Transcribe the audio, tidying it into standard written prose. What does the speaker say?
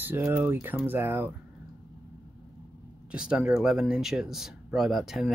So he comes out just under 11 inches, probably about 10 and a